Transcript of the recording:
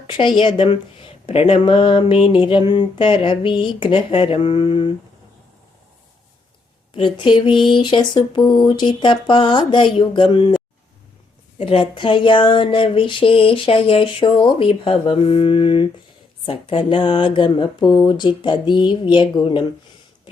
अक्षयदं प्रणमामि निरन्तरविघ्नहरम्। पृथिवीशसुपूजितपादयुगं रथयानविशेषयशोविभवं सकलागमपूजितदिव्यगुणं।